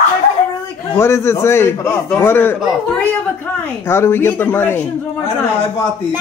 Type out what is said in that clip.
Really quick. What does it say? Don't scrape it off. Don't scrape it off. Three of a kind. How do we get the money? Read the directions one more time. I don't know. I bought these.